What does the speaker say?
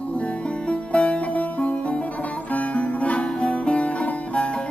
(no speech)